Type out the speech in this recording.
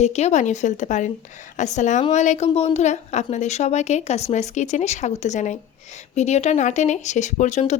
কেউ বানিয়ে ফেলতে পারেন। আসসালামু আলাইকুম বন্ধুরা, আপনাদের সবাইকে কাসমিরাস কিচেনে স্বাগত জানাই। ভিডিওটা না টেনে শেষ পর্যন্ত।